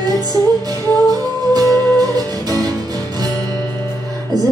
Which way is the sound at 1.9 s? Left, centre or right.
Right.